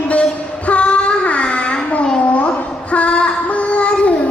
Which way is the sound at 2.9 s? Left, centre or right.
Left.